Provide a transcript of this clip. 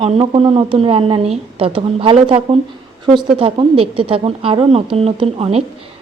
অন্য কোনো নতুন রান্না নিয়ে। ততক্ষণ ভালো থাকুন, সুস্থ থাকুন, দেখতে থাকুন আরও নতুন নতুন অনেক।